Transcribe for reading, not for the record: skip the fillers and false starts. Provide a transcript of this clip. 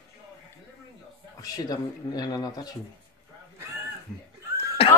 Oh shit, já nenatáčím.